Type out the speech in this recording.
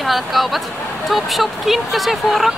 Ihanat kaupat. Topshopkin ja Sephora.